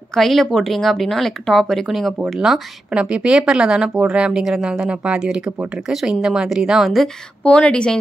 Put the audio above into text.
கையில் போடுறீங்க அப்படின்னா லைக் டாப் வரைக்கும் நீங்கள் போடலாம். இப்போ நான் பேப்பரில் தானே போடுறேன் அப்படிங்கிறதுனால தான் நான் பாதி வரைக்கும் போட்டிருக்கேன். ஸோ இந்த மாதிரி தான் வந்து போன டிசைன்.